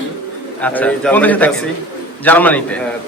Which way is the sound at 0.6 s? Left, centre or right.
Centre.